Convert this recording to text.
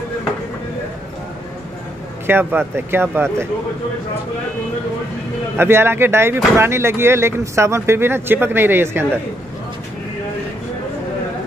क्या बात है, क्या बात है। अभी हालांकि डाई भी पुरानी लगी है, लेकिन साबुन फिर भी ना चिपक नहीं रही है इसके अंदर।